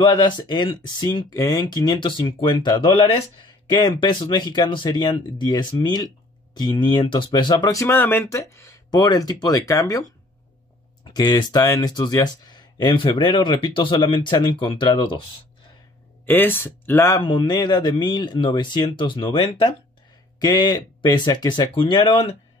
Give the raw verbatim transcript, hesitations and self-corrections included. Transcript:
En, en quinientos cincuenta dólares, que en pesos mexicanos serían diez mil quinientos pesos aproximadamente, por el tipo de cambio que está en estos días en febrero. Repito, solamente se han encontrado dos. Es la moneda de mil novecientos noventa, que pese a que se acuñaron